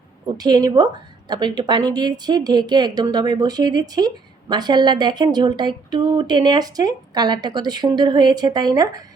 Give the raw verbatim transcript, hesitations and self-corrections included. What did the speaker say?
উঠিয়ে নিব। তারপর একটু পানি দিয়েছি, ঢেকে একদম দমে বসিয়ে দিচ্ছি। মাশাআল্লাহ, দেখেন ঝোলটা একটু টেনে আসছে, কালারটা কত সুন্দর হয়েছে, তাই না?